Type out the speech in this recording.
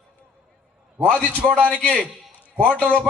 వాదించుకోవడానికి కోట్ల రూపాయలు.